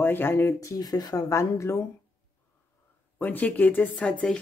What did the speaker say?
Euch eine tiefe Verwandlung. Und hier geht es tatsächlich